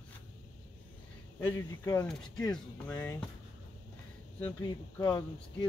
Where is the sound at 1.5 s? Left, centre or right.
Centre.